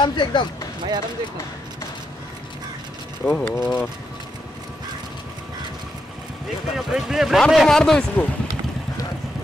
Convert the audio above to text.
आराम से एकदम, मैं आराम से एकदम। ओहो, मार दो, मार दो इसको।